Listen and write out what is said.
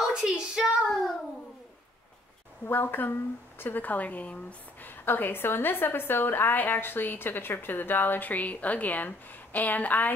Show! Welcome to the Color Games. Okay, so in this episode, I actually took a trip to the Dollar Tree again, and I